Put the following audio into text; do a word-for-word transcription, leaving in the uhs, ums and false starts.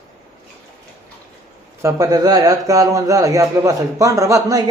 चपात्या झाल्यात, कालवण झाला की आपलं बसायचं. पांढरा भात नाही.